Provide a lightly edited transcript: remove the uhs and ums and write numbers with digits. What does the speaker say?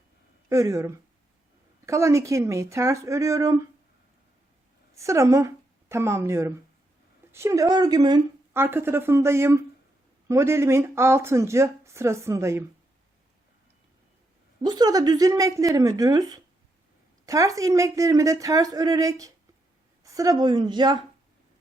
Örüyorum. Kalan iki ilmeği ters örüyorum. Sıramı tamamlıyorum. Şimdi örgümün arka tarafındayım. Modelimin 6. sırasındayım. Bu sırada düz ilmeklerimi düz, ters ilmeklerimi de ters örerek sıra boyunca.